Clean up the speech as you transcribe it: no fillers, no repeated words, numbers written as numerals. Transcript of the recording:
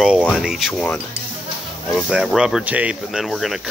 Roll on each one of that rubber tape, and then we're going to